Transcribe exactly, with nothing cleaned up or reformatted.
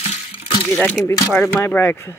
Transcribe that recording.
Maybe that can be part of my breakfast.